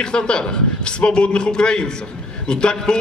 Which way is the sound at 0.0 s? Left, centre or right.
Left.